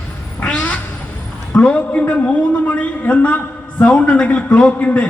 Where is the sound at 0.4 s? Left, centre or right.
Centre.